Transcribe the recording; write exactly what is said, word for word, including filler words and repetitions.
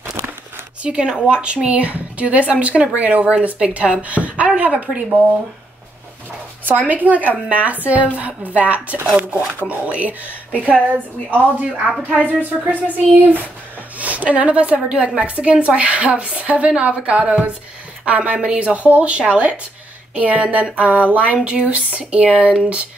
So you can watch me do this. I'm just gonna bring it over in this big tub. I don't have a pretty bowl. So I'm making like a massive vat of guacamole because we all do appetizers for Christmas Eve and none of us ever do like Mexican. So I have seven avocados. Um, I'm gonna use a whole shallot and then uh, lime juice and